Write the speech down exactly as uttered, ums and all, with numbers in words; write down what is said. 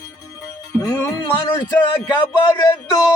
মানুষ ছাড়া খাবারে তো।